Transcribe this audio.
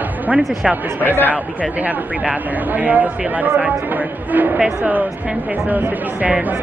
Wanted to shout this place out because they have a free bathroom, and you'll see a lot of signs for pesos, 10 pesos, 50 cents.